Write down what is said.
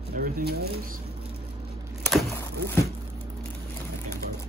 Everything, guys. Oh, I can't.